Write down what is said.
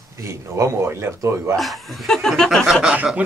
Y nos vamos a bailar todo igual.